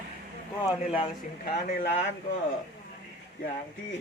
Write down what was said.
ก็ในร้านสินค้าในร้านก็ อย่างที่